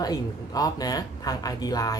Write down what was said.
อีกหนึ่งรอบนะ ทาง ID Line.